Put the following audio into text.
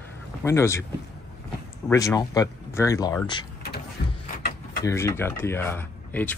Windows are original, but very large. Here's you got the